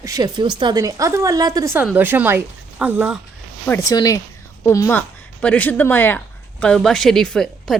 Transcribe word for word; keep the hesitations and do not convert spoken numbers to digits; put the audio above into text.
ഷെഫി ഉസ്താദിന് അത് വല്ലാത്തൊരു സന്തോഷമായി. അല്ലാ പഠിച്ചോനെ, ഉമ്മ പരിശുദ്ധമായ കഅബ ഷെരീഫ്.